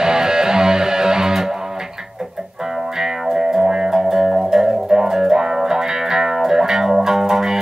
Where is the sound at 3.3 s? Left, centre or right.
Centre.